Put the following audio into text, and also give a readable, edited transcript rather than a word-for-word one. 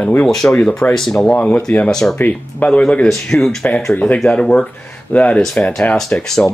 And we will show you the pricing along with the MSRP. By the way, look at this huge pantry. You think that'd work? That is fantastic. So